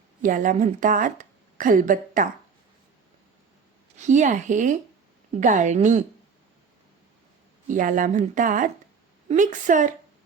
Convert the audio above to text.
याला म्हणतात खलबत्ता. ही आहे गाळणी. याला म्हणतात मिक्सर.